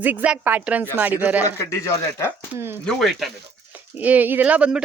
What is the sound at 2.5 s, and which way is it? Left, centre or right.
Speech, right.